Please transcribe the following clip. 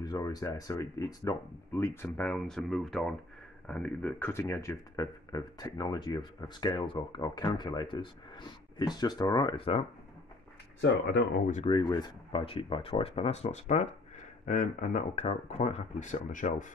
Was always there, so it's not leaps and bounds and moved on, and the cutting edge of technology of scales or calculators. It's just all right, is that. So I don't always agree with buy cheap, buy twice, but that's not so bad, and that will quite happily sit on the shelf.